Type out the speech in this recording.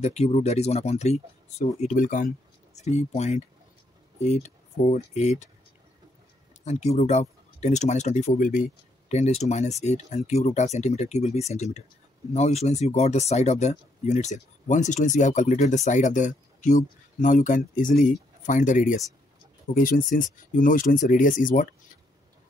The cube root, that is 1 upon 3. So it will come 3.848, and cube root of 10 raised to minus 24 will be 10 raised to minus 8, and cube root of centimeter cube will be centimeter. Now students, you got the side of the unit cell. Once students you have calculated the side of the cube, now you can easily find the radius. Okay students, since you know students radius is what?